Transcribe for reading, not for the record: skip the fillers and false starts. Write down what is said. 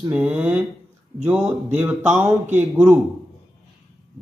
में जो देवताओं के गुरु।